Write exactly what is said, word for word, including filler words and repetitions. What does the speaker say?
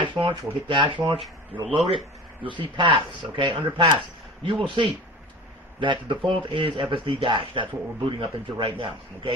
Launch. We'll hit dash launch. It'll load it. You'll see paths, okay? Under paths, you will see that the default is F S D dash. That's what we're booting up into right now, okay?